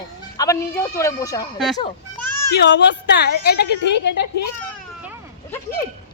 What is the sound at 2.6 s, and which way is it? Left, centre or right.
Speech, left.